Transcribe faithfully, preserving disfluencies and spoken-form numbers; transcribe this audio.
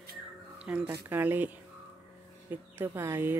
ഞാൻ തക്കാളി വിത്ത് പാകി.